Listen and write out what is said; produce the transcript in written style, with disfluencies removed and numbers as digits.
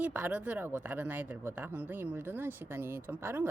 빠르더라고. 다른 아이들보다 홍등이 물드는 시간이 좀 빠른 것.